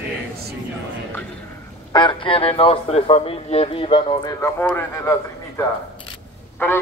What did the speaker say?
Perché le nostre famiglie vivano nell'amore della Trinità.